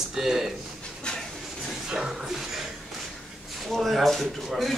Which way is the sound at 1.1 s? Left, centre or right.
Centre.